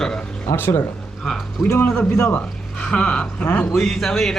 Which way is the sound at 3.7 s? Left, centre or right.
Centre.